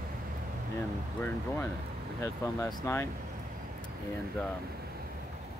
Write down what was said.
And we're enjoying it. We had fun last night, and.